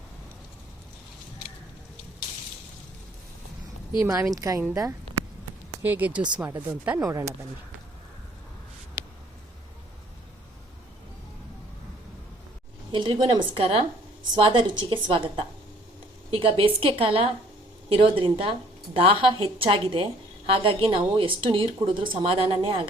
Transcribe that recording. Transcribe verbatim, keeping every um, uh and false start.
ಈ ಮಾವಿನಕಾಯಿಂದ ಹೇಗೆ ಜ್ಯೂಸ್ ಮಾಡೋದು ಅಂತ ನೋಡೋಣ ಬನ್ನಿ. ಎಲ್ರಿಗೂ ನಮಸ್ಕಾರ, ಸ್ವಾದ ರುಚಿಗೆ ಸ್ವಾಗತ. ಈಗ ಬೇಸಿಗೆ ಕಾಲ ಇರೋದ್ರಿಂದ ದಾಹ ಹೆಚ್ಚಾಗಿದೆ. ಹಾಗಾಗಿ ನಾವು ಎಷ್ಟು ನೀರು ಕುಡಿದ್ರೂ ಸಮಾಧಾನನೇ ಆಗ.